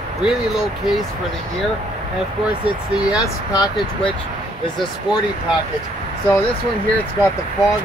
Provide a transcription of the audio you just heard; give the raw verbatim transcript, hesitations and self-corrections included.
Really low case for the year. And of course, it's the S package, which is the sporty package. So this one here, it's got the fog